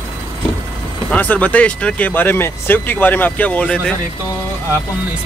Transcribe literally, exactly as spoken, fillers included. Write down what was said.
हाँ सर बताइए इस ट्रक के बारे में, सेफ्टी के बारे में आप क्या बोल रहे थे? सर एक तो अपन इस।